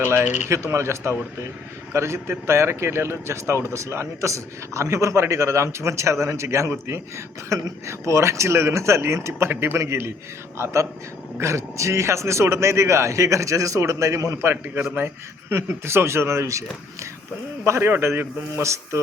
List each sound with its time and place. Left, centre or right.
0.0 s a man's voice: right